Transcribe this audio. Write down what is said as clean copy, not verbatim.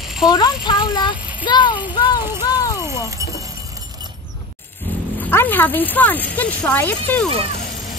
Hold on, Paula. Go, go, go! I'm having fun. You can try it too.